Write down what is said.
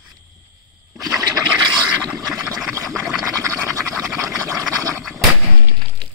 (no speech)